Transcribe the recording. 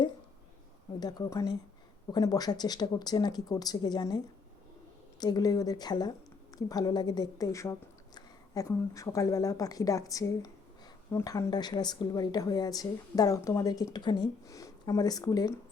ওই দেখো ওখানে ওখানে বসার চেষ্টা করছে না কি করছে কে জানে। এগুলোই ওদের খেলা, কি ভালো লাগে দেখতে এইসব। এখন সকালবেলা পাখি ডাকছে, এবং ঠান্ডা সারা স্কুল বাড়িটা হয়ে আছে। দাঁড়াও তোমাদেরকে একটুখানি আমাদের স্কুলের।